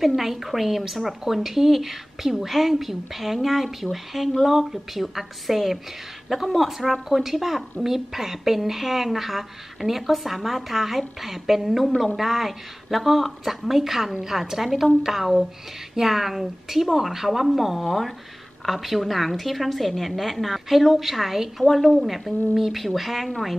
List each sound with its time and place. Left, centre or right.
0.0 s a woman's voice: centre